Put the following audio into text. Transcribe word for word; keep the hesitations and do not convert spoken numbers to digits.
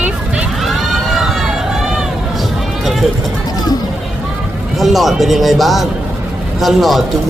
ท่านหลอดเป็นยังไงบ้าง ท่านหลอดจุง